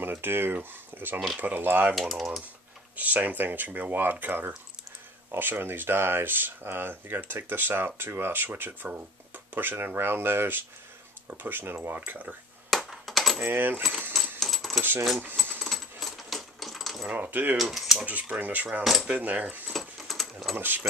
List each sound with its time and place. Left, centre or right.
0.0 s speech: right
2.0 s speech: centre
3.0 s speech: right
12.6 s computer keyboard: centre
13.4 s speech: right
14.4 s coin: centre
17.1 s speech: right
17.6 s speech: centre
18.0 s speech: right
19.7 s sewing machine: centre
20.5 s speech: right